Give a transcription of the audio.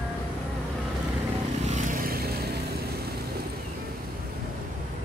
(no speech)